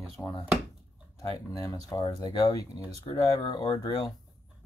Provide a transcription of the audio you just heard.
You just want to tighten them as far as they go. You can use a screwdriver or a drill.